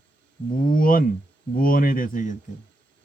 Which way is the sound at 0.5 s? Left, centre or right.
Left.